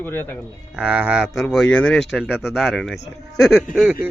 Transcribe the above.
হ্যাঁ হ্যাঁ, তোর বইয়নের স্টাইলটা তো দারুণ হয়েছে।